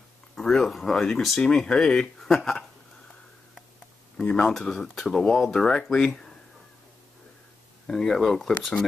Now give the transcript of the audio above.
Real, you can see me. Hey. You mount it to the wall directly, and you got little clips in